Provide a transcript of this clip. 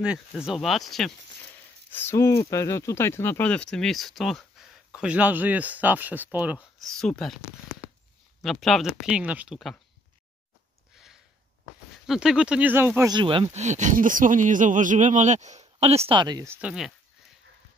Zobaczcie. Super. No tutaj to naprawdę w tym miejscu to koźlarzy jest zawsze sporo. Super. Naprawdę piękna sztuka. No tego to nie zauważyłem. Dosłownie nie zauważyłem, ale stary jest, to nie.